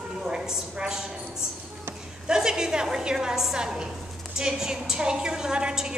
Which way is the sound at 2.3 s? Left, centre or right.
Centre.